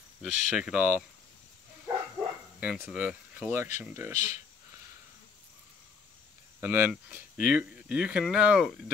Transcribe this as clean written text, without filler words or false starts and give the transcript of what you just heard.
Just shake it all into the collection dish. And then you can know,